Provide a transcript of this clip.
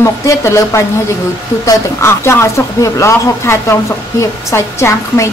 មុខទៀតទៅលើបញ្ហាជំងឺទូទៅទាំងអស់ចង់ឲ្យសុខភាពល្អហូបថែទាំសុខភាពសាច់ចាំក្មេង។